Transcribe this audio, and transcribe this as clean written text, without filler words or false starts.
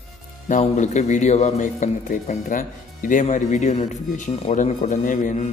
நான் உங்களுக்கு வீடியோவாக மேக் பண்ண ட்ரை பண்ணுறேன். இதே மாதிரி வீடியோ நோட்டிஃபிகேஷன் உடனுக்குடனே வேணும்னு.